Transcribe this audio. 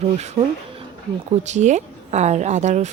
রসুন কুচিয়ে আর আদা রসুন।